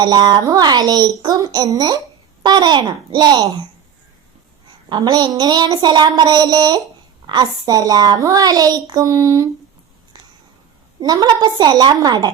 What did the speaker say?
അസ്സലാമു അലൈക്കും എന്ന് പറയണം അല്ലേ? നമ്മൾ എങ്ങനെയാണ് സലാം പറയല്? അസ്സലാമു അലൈക്കും. നമ്മളപ്പോ സലാം.